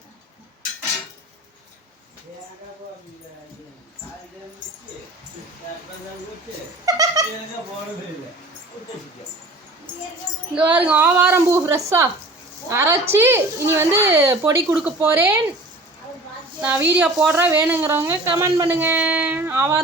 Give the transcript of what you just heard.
இங்கே பாருங்க, ஆவாரம் பூ ஃப்ரெஷ்ஷாக அரைச்சி இனி வந்து பொடி கொடுக்க போகிறேன். நான் வீடியோ போடுறேன், வேணுங்கிறவங்க கமெண்ட் பண்ணுங்கள். ஆவாரம்.